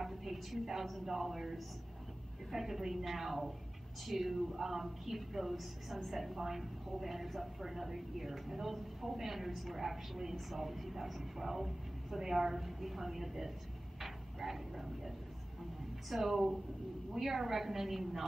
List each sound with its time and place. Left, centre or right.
0.0 s a sound: centre
1.0 s speech: centre
16.1 s speech: centre